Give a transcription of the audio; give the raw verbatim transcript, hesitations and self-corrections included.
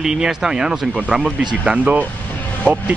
Línea, esta mañana nos encontramos visitando Óptica.